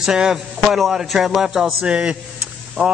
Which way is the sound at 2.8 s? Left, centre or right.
Right.